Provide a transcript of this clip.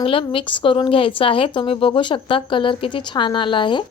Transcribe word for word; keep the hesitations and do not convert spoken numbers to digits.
चांगलं मिक्स करून घ्यायचं आहे. तुम्ही बघू शकता कलर किती छान आला आहे.